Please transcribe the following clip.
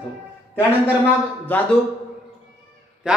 त्यानंतर मग जादू. त्या.